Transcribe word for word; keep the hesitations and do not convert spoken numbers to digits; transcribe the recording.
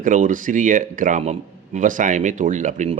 இருக்கிற ஒரு சிறிய கிராமம், விவசாயமே தொழில் அப்படின்னு.